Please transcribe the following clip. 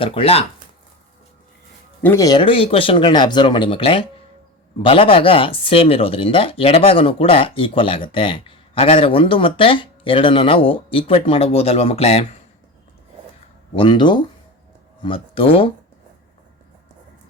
ಕರ್ಕೊಳ್ಳ. ನಿಮಗೆ ಎರಡು ಈಕ್ವೇಷನ್ಗಳನ್ನ ಅಬ್ಸರ್ವ್ ಮಾಡಿ ಮಕ್ಕಳೇ. ಬಲಭಾಗ ಸೇಮ್ ಇರೋದ್ರಿಂದ ಎಡಭಾಗನೂ ಕೂಡ ಈಕ್ವಲ್ ಆಗುತ್ತೆ. ಹಾಗಾದರೆ ಒಂದು ಮತ್ತು ಎರಡನ್ನು ನಾವು ಈಕ್ವೇಟ್ ಮಾಡಬಹುದಲ್ವ ಮಕ್ಕಳೇ? ಒಂದು ಮತ್ತು.